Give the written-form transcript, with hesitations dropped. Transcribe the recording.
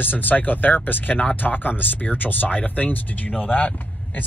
And psychotherapists cannot talk on the spiritual side of things. Did you know that? It's